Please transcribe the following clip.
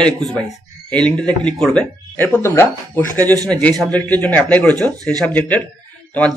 21-22 এই লিঙ্কটাতে ক্লিক করবে। এরপর তোমরা পোস্ট গ্রাজুয়েশনে যেই সাবজেক্টের জন্য অ্যাপ্লাই করেছো সেই সাবজেক্টের তোমার।